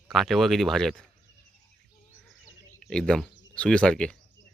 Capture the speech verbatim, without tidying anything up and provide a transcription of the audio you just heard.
काटे वर किती भारी आहेत, एकदम सुईसारखे.